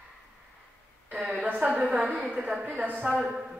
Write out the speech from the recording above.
La salle de Vally était appelée la salle